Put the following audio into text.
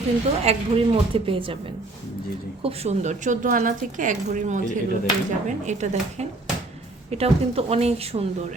কিন্তু এক ভরির মধ্যে পেয়ে যাবেন। জি জি। খুব সুন্দর, 14 আনা থেকে এক ভরির মধ্যে এগুলো পেয়ে যাবেন। এটা দেখেন, এটাও কিন্তু অনেক সুন্দর।